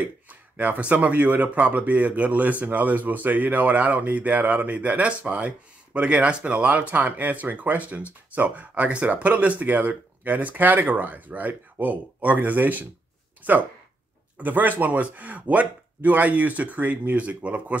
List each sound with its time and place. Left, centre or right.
0.0 s speech: right